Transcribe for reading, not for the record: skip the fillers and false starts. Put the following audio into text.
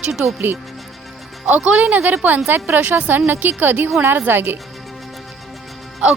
टोपली. अकोले नगर पंचायत प्रशासन नक्की कधी होणार जागे?